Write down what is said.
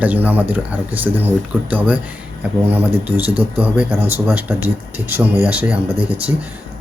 এটার জন্য আমাদের আরও কিছুদিন ওয়েট করতে হবে এবং আমাদের ধৈর্য ধরতে হবে, কারণ সুপারস্টার জিৎ ঠিক সময় আসে, আমরা দেখেছি।